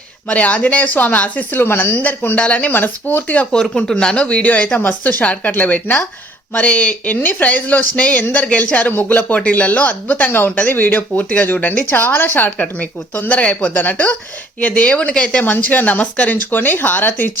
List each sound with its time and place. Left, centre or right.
0.3 s a woman's voice: left
1.5 s a woman's voice: left
2.0 s speech: left
2.6 s a woman's voice: left
3.5 s a woman's voice: centre
15.4 s a woman's voice: left